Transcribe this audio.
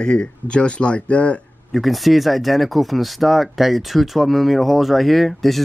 Here, just like that. You can see it's identical from the stock. Got your two 12mm holes right here. This is